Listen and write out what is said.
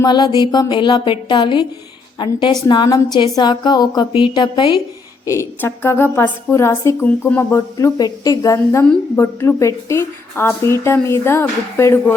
తిరుమల దీపం ఎలా పెట్టాలి అంటే స్నానం చేశాక ఒక పీటపై చక్కగా పసుపు రాసి కుంకుమ బొట్లు పెట్టి గంధం బొట్లు పెట్టి ఆ పీట మీద గుప్పెడు.